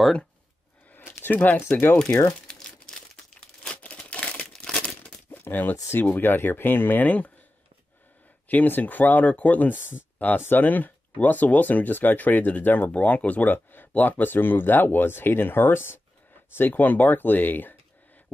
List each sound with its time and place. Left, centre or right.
0.9 s a sound: left
1.3 s speech: left
2.4 s crumpling: centre
3.7 s crumpling: left
5.3 s a sound: left
5.9 s speech: left
8.5 s speech: left
12.9 s speech: left